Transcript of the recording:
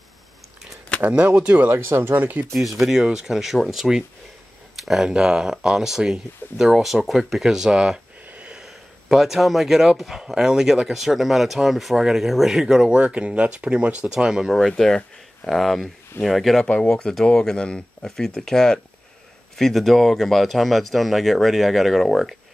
And that will do it. Like I said, I'm trying to keep these videos kind of short and sweet. And honestly, they're also quick because by the time I get up, I only get like a certain amount of time before I got to get ready to go to work, and that's pretty much the time limit right there. You know, I get up, I walk the dog, and then I feed the cat, feed the dog, and by the time that's done and I get ready, I got to go to work.